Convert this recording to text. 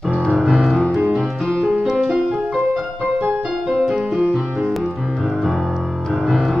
(no speech)